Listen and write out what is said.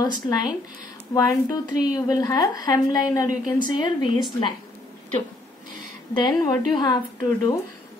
First line 1 2 3 you will have hemline, or you can say your waistline 2. Then what you have to do,